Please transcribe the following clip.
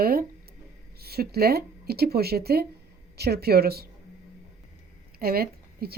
Sütle 2 poşeti çırpıyoruz. Evet, 2.